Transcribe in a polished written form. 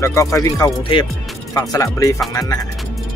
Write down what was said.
แล้วก็ค่อยวิ่งเข้ากรุงเทพฝั่งสระบุรีฝั่งนั้นนะฮะ